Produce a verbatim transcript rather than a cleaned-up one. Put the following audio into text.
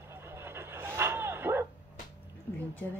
Vinceremo.